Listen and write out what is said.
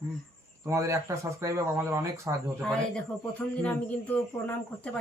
তোমাদের একটা সাবস্ক্রাইব আমাদের অনেক সাহায্য হতে পারে। দেখো, প্রথম দিন আমি কিন্তু প্রণাম করতে।